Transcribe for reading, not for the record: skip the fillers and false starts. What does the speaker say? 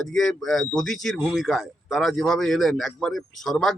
আজকে দধিচির ভূমিকায় তারা যেভাবে এলেন, একবারে সর্বাগ্রে।